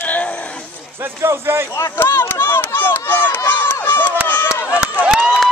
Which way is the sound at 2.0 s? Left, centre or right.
Left.